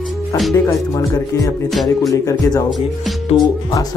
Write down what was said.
अंडे का इस्तेमाल करके अपने चारे को लेकर के जाओगे तो आसानी।